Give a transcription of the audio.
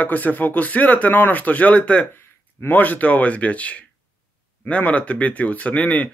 Ako se fokusirate na ono što želite, možete ovo izbjeći. Ne morate biti u crnini.